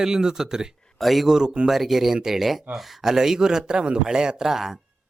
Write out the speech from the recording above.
ಎಲ್ಲಿಂದ ತತ್ತೀರಿ? ಐಗೂರು ಕುಂಬಾರಿಗೇರಿ ಅಂತೇಳಿ, ಅಲ್ಲಿ ಐಗೂರು ಹತ್ರ ಒಂದು ಹೊಳೆ ಹತ್ರ.